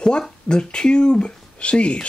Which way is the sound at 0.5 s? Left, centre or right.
Left.